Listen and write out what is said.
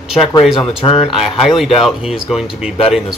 Check raise on the turn. I highly doubt he is going to be betting this.